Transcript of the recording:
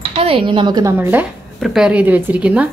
അത് കഴിഞ്ഞ് നമുക്ക് നമ്മളുടെ പ്രിപ്പയർ ചെയ്ത് വെച്ചിരിക്കുന്ന